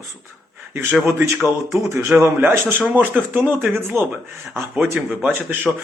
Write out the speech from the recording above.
І вже водичка отут, і вже вам лячно, що ви можете втонути від злоби. А потім ви бачите, що